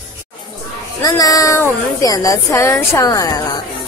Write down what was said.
那呢，我们点的餐上来了。